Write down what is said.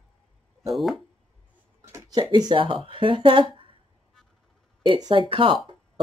Oh, check this out. It's a cup.